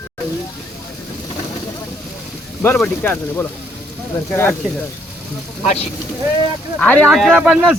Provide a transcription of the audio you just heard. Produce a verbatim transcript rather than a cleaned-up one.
बरं बरं ठीक आहे, अडचण नाही, बोला. आठशे. आठशे. अरे अकरा पन्नास.